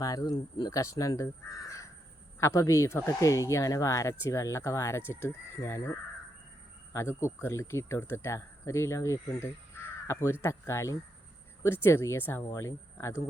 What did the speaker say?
കഷ്ണമുണ്ട്. അപ്പോൾ ബീഫൊക്കെ കഴുകി അങ്ങനെ വാരച്ച് വെള്ളമൊക്കെ വാരച്ചിട്ട് ഞാൻ അത് കുക്കറിലേക്ക് ഇട്ട് കൊടുത്തിട്ടാ. 1 കിലോ ബീഫുണ്ട്. അപ്പോൾ ഒരു തക്കാളിയും ഒരു ചെറിയ സവോളയും അതും.